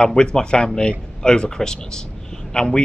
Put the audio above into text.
With my family over Christmas, and we